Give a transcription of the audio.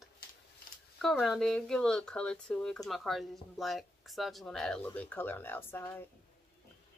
Go around it, give a little color to it because my card is black, so I just want to add a little bit of color on the outside.